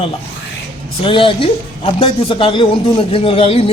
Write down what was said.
ಸರಿಯಾಗಿ 15 ದಿವಸಕ್ಕಾಗಲಿ, ಒಂದು ತಿಂಗಳಿಗಾಗಲಿ.